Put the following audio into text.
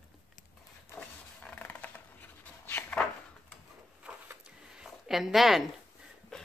And then